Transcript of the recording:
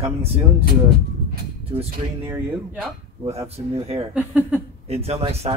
Coming soon to a screen near you. Yep. We'll have some new hair. Until next time.